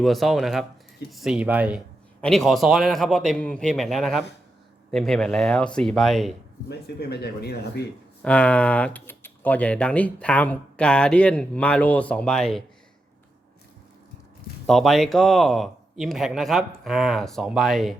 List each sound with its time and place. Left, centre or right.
0.0 s speech: centre
6.7 s speech: left
8.2 s speech: centre
14.7 s speech: centre